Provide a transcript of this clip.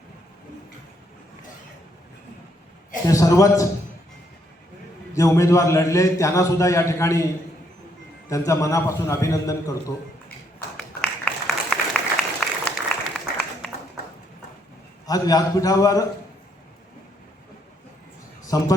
ते सर्वच जे उमेदवार लढले त्यांनासुद्धा या ठिकाणी त्यांचं मनापासून अभिनंदन करतो. आज व्यासपीठावर संपर्क.